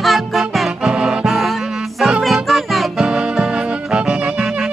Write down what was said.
Al contar sufre con.